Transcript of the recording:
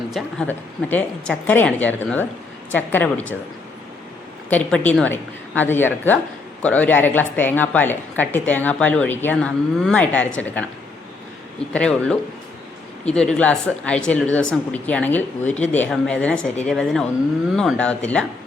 വെച്ചാൽ അത് മറ്റേ ചക്കരയാണ് ചേർക്കുന്നത്. ചക്കര പൊടിച്ചത്, കരിപ്പട്ടി എന്ന് പറയും, അത് ചേർക്കുക. ഒരു അര ഗ്ലാസ് തേങ്ങാപ്പാൽ, കട്ടി തേങ്ങാപ്പാൽ ഒഴിക്കുക. നന്നായിട്ട് അരച്ചെടുക്കണം. ഇത്രയേ ഉള്ളൂ. ഇതൊരു ഗ്ലാസ് ആഴ്ചയിൽ ഒരു ദിവസം കുടിക്കുകയാണെങ്കിൽ ഒരു ദേഹം വേദന, ശരീരവേദന ഒന്നും ഉണ്ടാകത്തില്ല.